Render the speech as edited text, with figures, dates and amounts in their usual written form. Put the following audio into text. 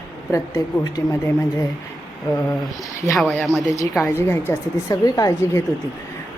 प्रत्येक गोष्टीमध्ये म्हणजे ह्या वयामध्ये जी काळजी घ्यायची असते ती सगळी काळजी घेत होती.